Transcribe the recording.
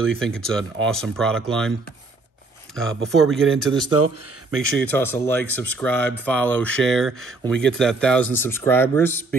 Really think it's an awesome product line. Before we get into this, though, make sure you toss a like, subscribe, follow, share. When we get to that 1,000 subscribers, be